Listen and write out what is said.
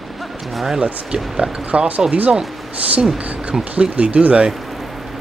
Alright, let's get back across. Oh, these don't sink completely, do they?